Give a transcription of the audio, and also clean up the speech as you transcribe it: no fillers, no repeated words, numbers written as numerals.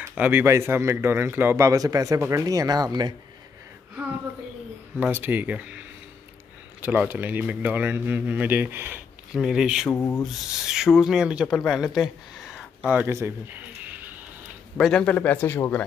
अभी भाई साहब मैकडोनल्ड खिलाओ। बाबा से पैसे पकड़ लिए हैं ना आपने? हाँ पकड़ लिए। बस ठीक है, चलाओ चलें जी मैकडोनल्ड। मुझे मेरे शूज़ नहीं, अभी चप्पल पहन लेते हैं आके सही। फिर भाईजान पहले पैसे शो कराएं।